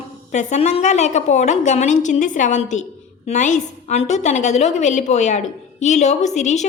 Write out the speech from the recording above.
ప్రసన్నంగా లేకపోవడం గమనించింది స్రవంతి. నైస్ అంటూ తన గదిలోకి వెళ్ళిపోయాడు. ఈలోపు శిరీష.